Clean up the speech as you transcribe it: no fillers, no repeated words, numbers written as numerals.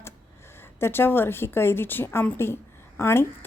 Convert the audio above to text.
त्याच्यावर ही कैरीची आमटी आणि.